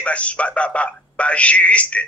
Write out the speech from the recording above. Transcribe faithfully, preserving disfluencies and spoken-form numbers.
bajuriste.